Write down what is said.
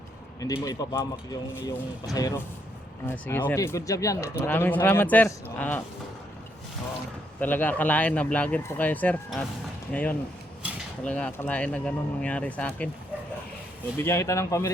Hindi mo ipapahamak yung iyong pasahero. Ah, sige, sir. Okay, good job yan. Tuloy-tuloy mo lang Maraming salamat, sir. yan, boss. Oo. Talaga akalain na vlogger po kayo, sir. At ngayon, talaga akalain na ganun nangyari sa akin. So, bigyan kita ng pamilya.